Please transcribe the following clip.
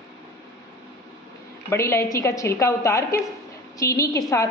बड़ी इलायची का छिलका उतार के चीनी के साथ।